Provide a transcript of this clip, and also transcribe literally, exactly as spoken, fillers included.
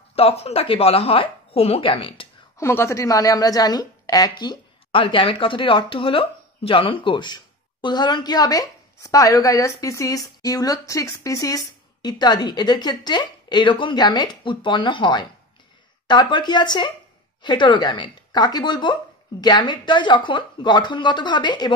তখন তাকে বলা হয় হোমোগ্যামেট। হোমো কথাটির মানে আমরা জানি একই, আর গ্যামেট কথাটির অর্থ হলো জনন কোষ। উদাহরণ কি হবে? Spirogyra species, Ulothrix species ইত্যাদি, এদের ক্ষেত্রে এইরকম গ্যামেট উৎপন্ন হয়। তারপর কি আছে? হেটেরোগ্যামেট। কাকে বলবো? গ্যামেটদ্বয় যখন গঠনগতভাবে এবং